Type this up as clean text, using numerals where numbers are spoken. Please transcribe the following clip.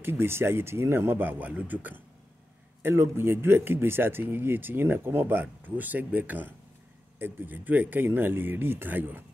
Kí ìgbésí ayé tiyín náà má bàa wà lójú kan. Ẹ lọ gbìyànjú ẹ̀ kí ìgbésí ayé tiyín náà kó má bàa dúró sẹ́gbẹ̀ẹ́ kan. Ẹ gbìyànjú ẹ̀ kẹ́yìn náà lè rí ìtàn ayọ̀.